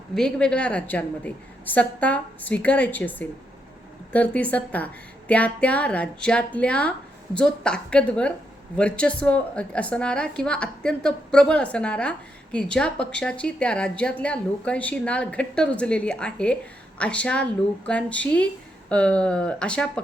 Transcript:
वेगवेगळ्या राज्यांमध्ये सत्ता स्वीकारायची असेल तर ती सत्ता त्या त्या राज्यातल्या जो ताकदवर वर्चस्व असणारा किंवा अत्यंत प्रबळ असणारा, की ज्या पक्षाची त्या राज्यातल्या लोकांशी नाळ घट्ट रुजलेली आहे, अशा लोकांशी, अशा.